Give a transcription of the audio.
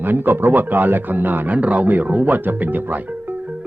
นั้นก็เพราะว่าการและข้างหน้านั้นเราไม่รู้ว่าจะเป็นอย่างไร